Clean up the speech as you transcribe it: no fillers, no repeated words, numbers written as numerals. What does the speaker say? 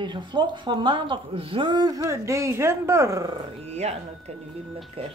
Dit is een vlog van maandag 7 december. Ja, en dan kennen jullie mijn kerst.